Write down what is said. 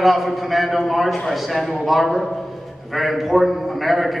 Off with Commando March by Samuel Barber, a very important American.